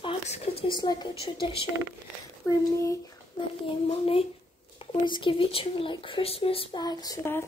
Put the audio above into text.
Bags because it's like a tradition with me, Lily and Molly always give each other like Christmas bags for.